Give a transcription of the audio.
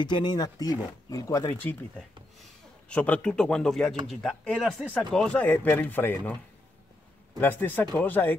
Tiene in attivo il quadricipite, soprattutto quando viaggi in città. E la stessa cosa è per il freno. La stessa cosa è